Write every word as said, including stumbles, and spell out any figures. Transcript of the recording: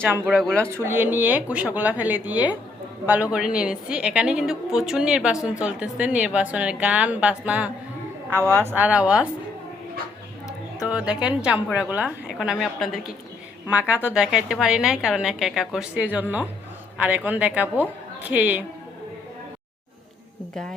জাম্বুরাগুলো ছুলিয়ে নিয়ে কুসাগুলা ফেলে দিয়ে ভালো করে নিয়ে নিচ্ছি। এখানে কিন্তু প্রচুর নির্বাচন চলতেছে, নির্বাচনের গান বাজনা আওয়াজ আর আওয়াজ। তো দেখেন জাম্বুরাগুলা, এখন আমি আপনাদেরকে মাখা তো দেখাইতে পারি নাই, কারণ একা একা করছি এই জন্য। আর এখন দেখাবো খেয়ে।